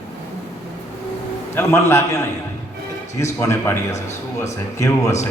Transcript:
ચાલ, મન લાગે નહીં, ચીઝ કોને પાડી હશે, શું હશે, કેવું હશે.